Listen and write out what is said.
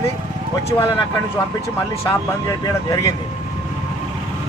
వచ్చి వాళ్ళని అక్కడి నుంచి పంపించి మళ్ళీ షాప్ బంద్ చేయించడం జరిగింది.